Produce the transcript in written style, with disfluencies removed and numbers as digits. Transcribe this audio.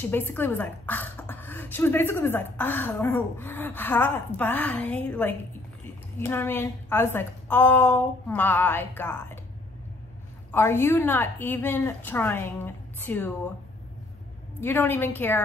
She basically was like, she was basically was like, oh, hi, bye. Like, you know what I mean? I was like, oh my God. Are you not even trying to, you don't even care.